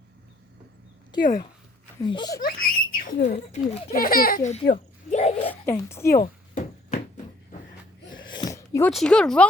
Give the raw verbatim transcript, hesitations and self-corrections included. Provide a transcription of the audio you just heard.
뛰어요. 아이씨. 뛰어요, 뛰어, 뛰어, 뛰어, 뛰어, 뛰어. 네, 뛰어. 이거 지금 루앙.